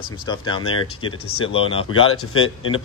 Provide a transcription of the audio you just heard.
Some stuff down there to get it to sit low enough. We got it to fit into